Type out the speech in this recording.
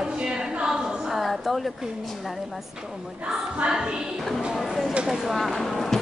努力になれますと思います。選手たちは。